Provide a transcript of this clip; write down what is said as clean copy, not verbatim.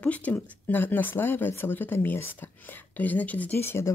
Допустим, наслаивается вот это место. То есть, значит, здесь я